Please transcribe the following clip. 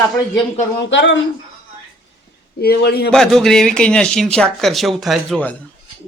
આપણે જેમ કરવું એમ કરો ને એ વળી. બધું ગ્રેવી કઈ નાખીને શાક કરશે એવું થાય જોવા.